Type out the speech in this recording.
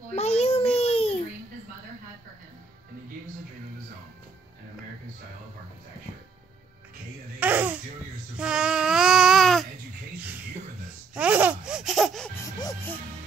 Mayumi! Dream his mother had for him. And he gave us a dream of his own, an American style of architecture. K&A Exterior supports education here in the state.